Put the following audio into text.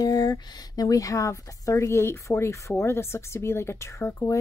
There. Then we have 3844. This looks to be like a turquoise.